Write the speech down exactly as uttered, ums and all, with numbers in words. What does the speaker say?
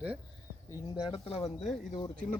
இந்த இடத்துல வந்து இது ஒரு சின்ன.